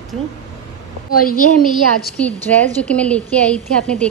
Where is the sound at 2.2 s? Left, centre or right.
Centre.